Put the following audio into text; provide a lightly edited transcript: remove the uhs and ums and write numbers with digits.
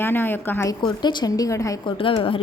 యొక్క హైకోర్టు చండీగఢ్ హైకోర్టుగా వ్యవహరిస్తుంది.